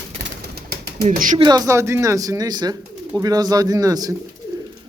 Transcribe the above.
Neydi? Şu biraz daha dinlensin neyse. O biraz daha dinlensin.